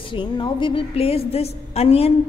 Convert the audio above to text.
Now we will place this onion.